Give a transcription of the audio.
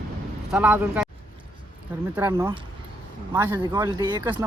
चला अजून काय. तर मित्रांनो, माशाची क्वालिटी एकच.